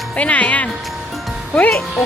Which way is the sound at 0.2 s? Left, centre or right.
Centre.